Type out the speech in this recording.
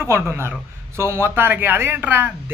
అనుకుంటున్నారు. సో మొత్తానికి అదేంట్రా?